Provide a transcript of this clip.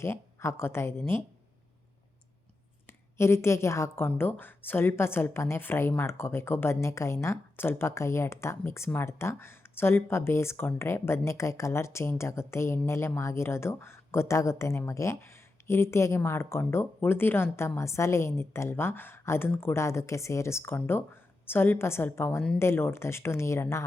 ಹಾಕ್ಕೋತಾ ಇದ್ದೀನಿ. ಈ ರೀತಿಯಾಗಿ ಹಾಕ್ಕೊಂಡು ಸ್ವಲ್ಪ ಸ್ವಲ್ಪನೇ ಫ್ರೈ ಮಾಡ್ಕೋಬೇಕು. ಬದನೆಕಾಯಿನ ಸ್ವಲ್ಪ ಕೈ ಆಡ್ತಾ ಮಿಕ್ಸ್ ಮಾಡ್ತಾ ಸ್ವಲ್ಪ ಬೇಯಿಸ್ಕೊಂಡ್ರೆ ಬದನೆಕಾಯಿ ಕಲರ್ ಚೇಂಜ್ ಆಗುತ್ತೆ, ಎಣ್ಣೆಲೇ ಮಾಗಿರೋದು ಗೊತ್ತಾಗುತ್ತೆ ನಿಮಗೆ. ಈ ರೀತಿಯಾಗಿ ಮಾಡಿಕೊಂಡು ಉಳಿದಿರೋಂಥ ಮಸಾಲೆ ಏನಿತ್ತಲ್ವ ಅದನ್ನು ಕೂಡ ಅದಕ್ಕೆ ಸೇರಿಸ್ಕೊಂಡು ಸ್ವಲ್ಪ ಸ್ವಲ್ಪ ಒಂದೇ ಲೋಟದಷ್ಟು ನೀರನ್ನು.